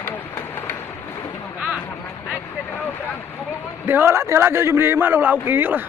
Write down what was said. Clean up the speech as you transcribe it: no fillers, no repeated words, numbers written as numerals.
Di heula ge jum di imah lauk ieu lah.